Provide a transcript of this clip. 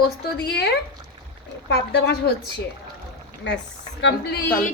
পোস্ত দিয়ে পাবদা মাছ হচ্ছে, ব্যাস কমপ্লিট।